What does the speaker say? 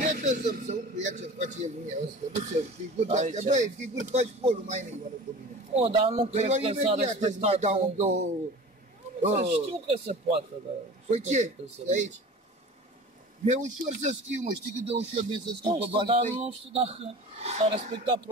Să umplu ia ce face el nu e ăsta, nu se figuri de-astea, băi, figuri faci polul mai mic, mă, nu cu mine. O, dar nu cred că s-a respectat. Mai dau un două. Știu că se poate, dar... Păi ce? Aici. Mi-e ușor să scriu, mă, știi cât de ușor mi-e să scriu pe banii tăi? Dar nu știu dacă s-a respectat.